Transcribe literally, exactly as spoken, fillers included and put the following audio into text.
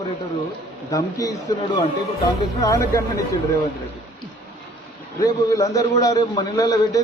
Corporator ధమ్కి ఇస్తున్నాడు అంటే ఇప్పుడు కాంగ్రెస్ ఆయన గన్మెన్ ఇచ్చిండు రేవంత్ రెడ్డి. రేపు వీళ్ళందరూ కూడా రేపు మన ఇళ్ళలో పెట్టే.